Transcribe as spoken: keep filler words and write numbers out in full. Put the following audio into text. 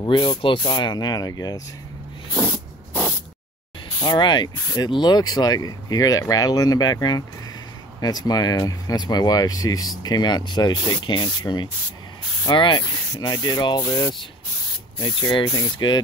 Real close eye on that, I guess. All right, it looks like, you hear that rattle in the background? That's my, uh, that's my wife. She came out and decided to shake cans for me. All right, and I did all this, made sure everything's good.